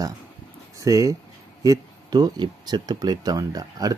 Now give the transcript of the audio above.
சே இத்து இப் செத்து பிழைத்தவன்டா. அடுத்து.